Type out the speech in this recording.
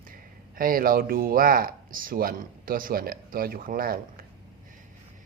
ให้เราดูว่าส่วนตัวส่วนเนี่ยตัวอยู่ข้างล่าง